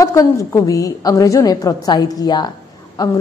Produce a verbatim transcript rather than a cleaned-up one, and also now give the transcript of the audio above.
को भी अंग्रेजों ने प्रोत्साहित किया।